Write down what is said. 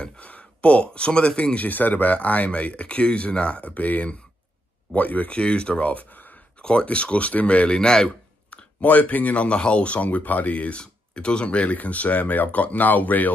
But some of the things you said about Amy, accusing her of being what you accused her of, it's quite disgusting, really. Now, my opinion on the whole song with Paddy is, it doesn't really concern me. I've got no real